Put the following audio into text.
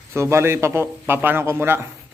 So bali, papano ko muna.